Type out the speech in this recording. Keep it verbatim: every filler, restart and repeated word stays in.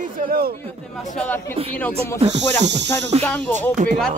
Es demasiado argentino, como si fuera a escuchar un tango o pegar.